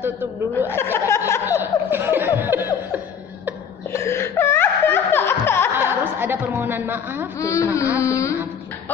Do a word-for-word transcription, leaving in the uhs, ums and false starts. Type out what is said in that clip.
Tutup dulu acara ini. Harus ada permohonan maaf, terus maaf, terus maaf.